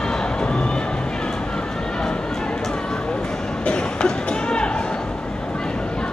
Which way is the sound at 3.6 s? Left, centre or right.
Centre.